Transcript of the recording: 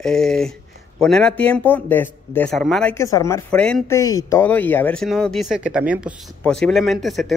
poner a tiempo, desarmar, hay que desarmar frente y todo, y a ver si no dice que también pues posiblemente se